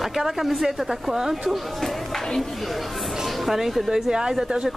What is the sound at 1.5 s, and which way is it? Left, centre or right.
Speech, centre.